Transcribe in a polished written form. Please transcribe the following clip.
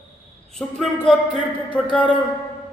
Supreme court తీర్పు ప్రకారం.